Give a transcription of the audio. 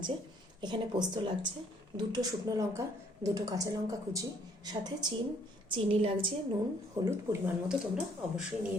এখানে পোস্ত লাগছে, দুটো শুকনো লঙ্কা, দুটো কাঁচা লঙ্কা কুচি, সাথে চিনি লাগছে, নুন, হলুদ পরিমাণ মতো তোমরা অবশ্যই নিয়ে।